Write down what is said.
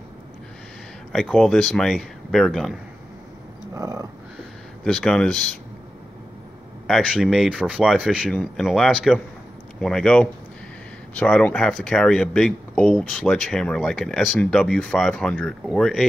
I call this my bear gun. This gun is actually made for fly fishing in Alaska when I go, so I don't have to carry a big old sledgehammer like an S&W 500 or a